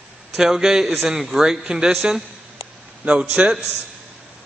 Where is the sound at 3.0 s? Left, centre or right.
Right.